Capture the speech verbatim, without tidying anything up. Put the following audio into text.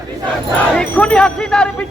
এই খুনি হাসিনার।